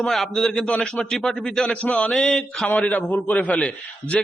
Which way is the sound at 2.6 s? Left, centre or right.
Left.